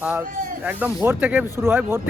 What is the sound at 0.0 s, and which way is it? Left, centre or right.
Speech, centre.